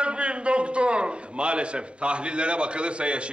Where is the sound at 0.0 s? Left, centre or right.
Right.